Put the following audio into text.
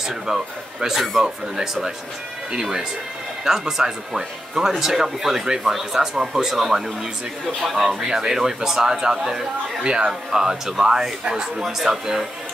To vote, register to vote for the next elections. Anyways, that's besides the point. Go ahead and check out Before the Grapevine, because that's where I'm posting all my new music. We have 808 Facades out there. We have July was released out there.